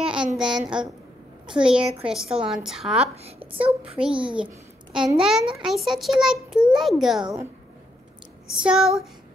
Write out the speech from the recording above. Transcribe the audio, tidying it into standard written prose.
And then a clear crystal on top. It's so pretty. And then I said she liked Lego. So